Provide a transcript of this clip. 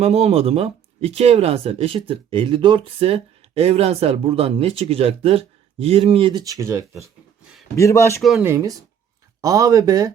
Olmadı mı? 2 evrensel eşittir 54 ise evrensel buradan ne çıkacaktır? 27 çıkacaktır. Bir başka örneğimiz A ve B.